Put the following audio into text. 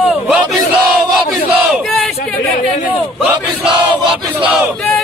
वापस लाओ, वापस लाओ। देश के बेटे को वापस लाओ, वापस लाओ।